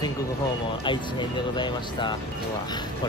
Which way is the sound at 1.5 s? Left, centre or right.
Centre.